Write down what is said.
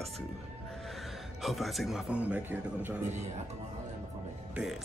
Hope I take my phone back here because I'm trying to. Yeah, I put my phone back. Bet.